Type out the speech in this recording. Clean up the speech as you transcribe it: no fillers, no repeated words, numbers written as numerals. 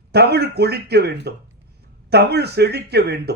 தமிழ் கொழிக்க வேண்டும், தமிழ் செழிக்க வேண்டும்.